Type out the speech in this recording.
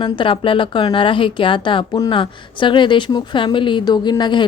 नंतर आपल्याला कळणार आहे की आता पुन्हा सगळे देशमुख फॅमिली दोघींना घ्यायला.